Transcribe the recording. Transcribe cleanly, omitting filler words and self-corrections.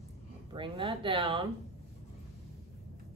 Bring that down.